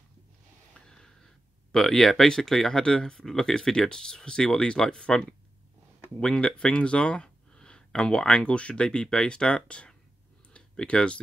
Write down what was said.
But yeah, basically I had to look at his video to see what these like front winglet things are and what angle should they be based at, because